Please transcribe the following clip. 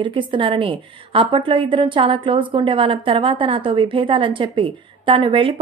ఇరికిస్తున్నారని, అప్పట్లో ఇద్దరం చాలా క్లోజ్గా ఉండేవాళ్ళం, తర్వాత నాతో విభేదాలని చెప్పి తాను వెళ్ళిపో.